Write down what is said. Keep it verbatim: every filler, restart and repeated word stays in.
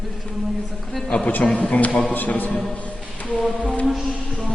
Що воно є закрите. А по чому, по якому факту, ще раз? По тому, що